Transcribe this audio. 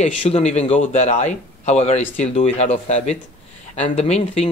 I shouldn't even go that high, however I still do it out of habit. And the main thing